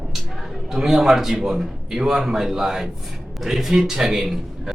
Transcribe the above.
তুমি আমার জীবন। You are my life. Repeat again.